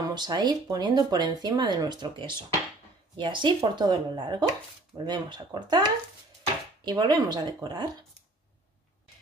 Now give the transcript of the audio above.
Vamos a ir poniendo por encima de nuestro queso. Y así por todo lo largo. Volvemos a cortar y volvemos a decorar.